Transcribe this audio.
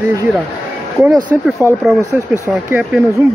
Girar. Como eu sempre falo para vocês, pessoal, aqui é apenas um